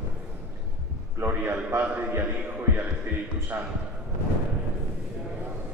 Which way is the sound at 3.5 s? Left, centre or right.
Right.